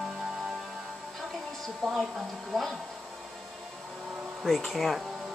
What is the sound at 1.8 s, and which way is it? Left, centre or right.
Speech, centre.